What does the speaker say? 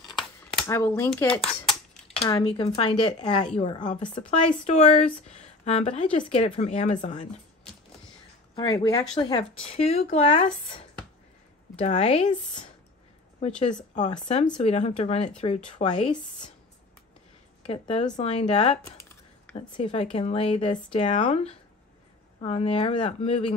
I will link it. You can find it at your office supply stores, but I just get it from Amazon. All right, we actually have two glass dies, which is awesome. So we don't have to run it through twice. Get those lined up. Let's see if I can lay this down on there without moving.